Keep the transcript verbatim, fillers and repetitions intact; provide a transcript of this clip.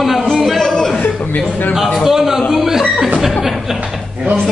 Να δούμε. Αυτό να δούμε.